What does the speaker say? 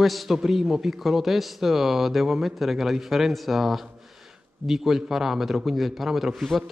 Questo primo piccolo test devo ammettere che la differenza di quel parametro, quindi del parametro P14,